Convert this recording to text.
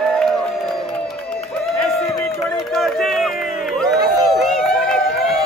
SCB 2013! SCB 23!